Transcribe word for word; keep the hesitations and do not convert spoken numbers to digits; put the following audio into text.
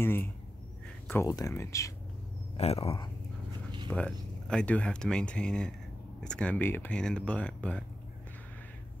Any cold damage at all. But I do have to maintain it. It's gonna be a pain in the butt, but.